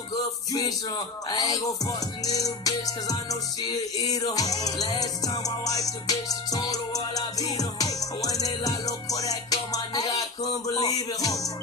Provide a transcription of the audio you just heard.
Good for feature, huh? I ain't gon' fuck the nigga bitch, cause I know she a eater, huh? Last time I wiped the bitch, she told the world I beat her, huh? And when they like little Kodak up, my nigga, I couldn't believe it, huh?